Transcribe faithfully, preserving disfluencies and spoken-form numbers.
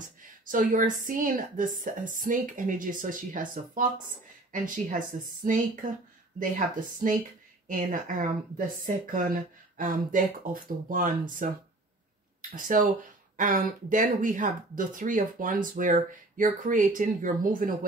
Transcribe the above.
So you're seeing this uh, snake energy. So she has a fox and she has a snake. They have the snake in um, the second um, deck of the wands. So, so um, then we have the Three of Wands where you're creating, you're moving away.